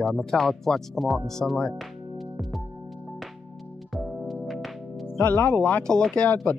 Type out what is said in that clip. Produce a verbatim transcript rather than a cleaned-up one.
uh, metallic flecks come out in the sunlight. Not, not a lot to look at, but